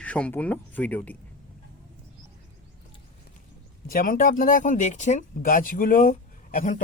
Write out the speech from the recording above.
সম্পূর্ণ ভিডিওটি। যেমনটা আপনারা এখন দেখছেন, গাছগুলো এখন।